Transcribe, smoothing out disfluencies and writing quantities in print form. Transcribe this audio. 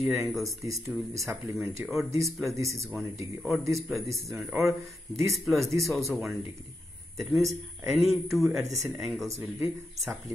Angles, these two will be supplementary, or this plus this is 180 degree, or this plus this is 180, or this plus this also 180 degree. That means any two adjacent angles will be supplementary.